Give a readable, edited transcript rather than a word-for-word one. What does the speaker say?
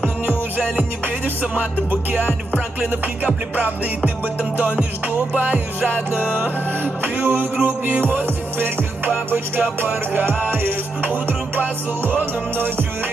Но неужели не видишь сама ты в океане Франклинов ни капли правды, и ты в этом тонешь глупо и жадно. Ты вокруг него теперь как бабочка порхаешь. Утром по салонам, ночью.